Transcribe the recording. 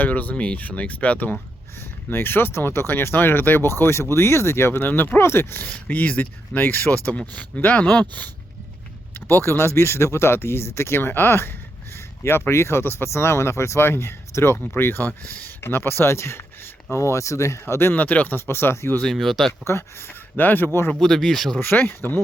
Розуміють, що на X5, на X6, то, звісно, як дай Бог, колись я буду їздити, я б не проти їздити на X6, да, но поки в нас більше депутати їздять такими, а я приїхав то з пацанами на Volkswagen, втрьох ми приїхали на Passat. Вот сюди. Один на трьох нас Passat юзаємо його так поки. Далі, може, буде більше грошей, тому.